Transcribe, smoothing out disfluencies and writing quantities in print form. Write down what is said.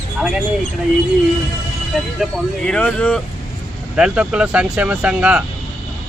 అలాగని ఇక్కడ ఏది పెద్ద పనులు. ఈరోజు దళిత హక్కుల సంక్షేమ సంఘ.